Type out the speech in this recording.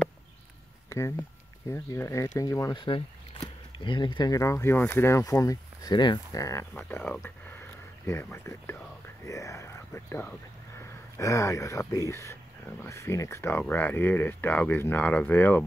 Kenny? Yeah, you got anything you want to say? Anything at all? You want to sit down for me? Sit down. Ah, my dog. Yeah, my good dog. Yeah, good dog. Ah, you're a beast. My Phoenix dog right here. This dog is not available.